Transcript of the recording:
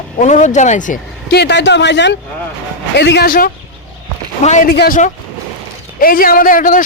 অনুরোধ জানাইছে। কি তাই তো ভাইজান? এদিকে আসো ভাই, এদিকে আসো। এই যে আমাদের একটা।